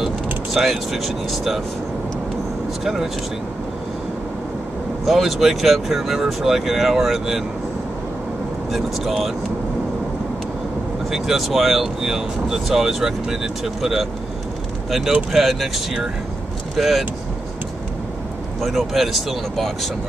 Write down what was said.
Science fiction-y stuff. It's kind of interesting. I always wake up, can remember for like an hour, and then it's gone. I think that's why, that's always recommended to put a notepad next to your bed. My notepad is still in a box somewhere.